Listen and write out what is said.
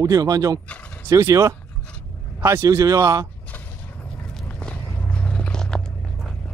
添，分鐘少少啦，揩少少啫嘛。